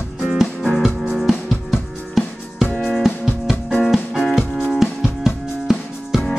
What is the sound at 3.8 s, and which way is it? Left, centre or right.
Music, centre.